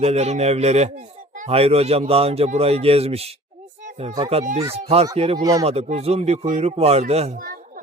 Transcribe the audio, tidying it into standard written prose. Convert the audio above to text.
Dedelerin evleri. Hayri Hocam daha önce burayı gezmiş. Fakat biz park yeri bulamadık. Uzun bir kuyruk vardı.